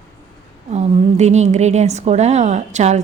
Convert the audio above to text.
దీని ఇంగ్రీడియంట్స్ కూడా చాలా.